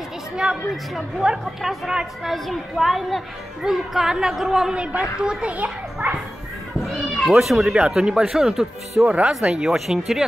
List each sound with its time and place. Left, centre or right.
0.4 s a woman's voice: centre
6.8 s cat: centre
7.8 s a woman's voice: centre
9.0 s a child's voice: right
9.5 s a woman's voice: centre